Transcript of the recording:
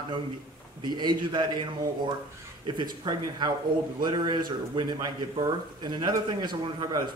Knowing the age of that animal, or if it's pregnant, how old the litter is, or when it might give birth. And another thing is I want to talk about is